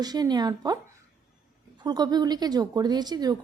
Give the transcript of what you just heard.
কষিয়ে নেওয়ার পর ফুলকপিগুলিকে যোগ করে দিয়েছি। যোগ।